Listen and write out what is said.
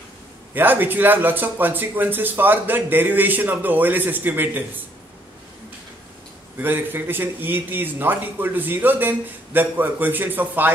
Yeah, which will have lots of consequences for the derivation of the OLS estimators. Because expectation ET is not equal to 0, then the coefficients of phi